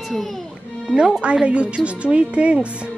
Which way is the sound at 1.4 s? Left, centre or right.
Right.